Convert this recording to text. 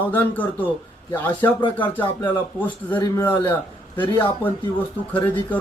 सावधान करतो की अशा प्रकारच्या आपल्याला पोस्ट जरी मिळाल्या तरी आपण ती वस्तू खरेदी करू.